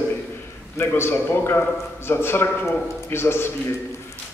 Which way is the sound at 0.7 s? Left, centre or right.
Left.